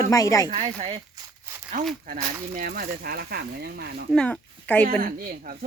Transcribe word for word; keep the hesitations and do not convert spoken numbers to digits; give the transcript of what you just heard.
ใหม่ได้ ขายใส่ เอ้าขนาดอีแม่มาแต่สารคามก็ยังมาเนาะ เนาะไกลเป็น แค่นั้นเองครับ